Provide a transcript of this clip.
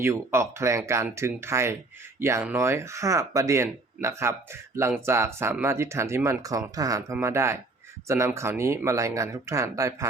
ออกแถลงการณ์ถึงไทยอย่างน้อย 5 ประเด็นนะครับ หลังจากสามารถยึดฐานที่มั่นของทหารพม่าได้ จะนำข่าวนี้มารายงานให้ทุกท่านได้ฟัง